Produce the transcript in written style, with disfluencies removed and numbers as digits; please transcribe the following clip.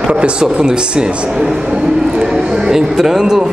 Para pessoa com deficiência. Entrando